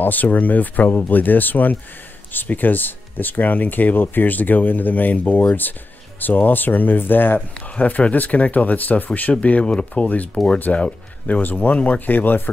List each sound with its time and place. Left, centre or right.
0.0 s speech: left
7.7 s speech: left
10.3 s speech: left
11.2 s speech: left